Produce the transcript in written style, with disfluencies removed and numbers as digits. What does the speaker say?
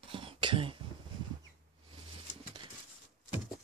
Okay.